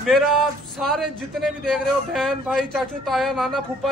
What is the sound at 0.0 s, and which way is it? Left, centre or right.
Speech, centre.